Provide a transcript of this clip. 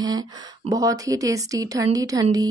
हैं। बहुत ही टेस्टी ठंडी ठंडी।